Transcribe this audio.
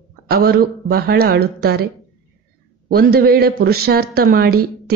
ಅವರು ಬಹಳ ಅಳುತ್ತಾರೆ. ಒಂದು ವೇಳೆ ಪುರುಷಾರ್ಥ ಮಾಡಿ.